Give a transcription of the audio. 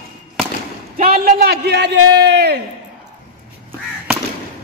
چل لگ گیا جے۔